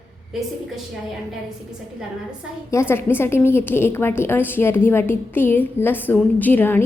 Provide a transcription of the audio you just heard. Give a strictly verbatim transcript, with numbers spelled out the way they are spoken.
Recipe कशी आहे आणि त्या रेसिपीसाठी लागणारं साहित्य. या चटणीसाठी मी घेतली एक वाटी अळशी, अर्धी वाटी तीळ, लसूण, जिरं आणि.